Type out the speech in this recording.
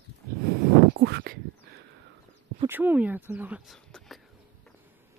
Кошки. Почему мне это нравится? Так.